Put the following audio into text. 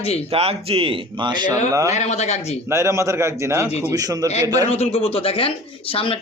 জি। কাকজি, মাশাআল্লাহ। নাইরা মাথা কাকজি। নাইরা মাথার কাকজি না? খুবই সুন্দর। একবারে নতুন কবুতর দেখেন সামনে।